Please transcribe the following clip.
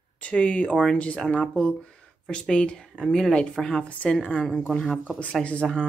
Two oranges and apple for speed, a Mullerlight for half a sin, and I'm going to have a couple of slices of ham.